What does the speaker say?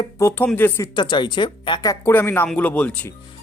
প্রথম যে সিটটা চাইছে, এক এক করে আমি নামগুলো বলছি।